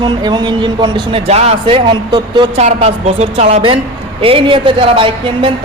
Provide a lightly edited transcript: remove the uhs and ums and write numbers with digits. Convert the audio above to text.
এবং ইঞ্জিন কন্ডিশনে যা আছে অন্তত 4-5 বছর চালাবেন। এই নিয়তে যারা বাইক কিনবেন।